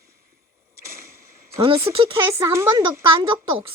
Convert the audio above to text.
저는 스킨 케이스 한 번도 깐 적도 없어요.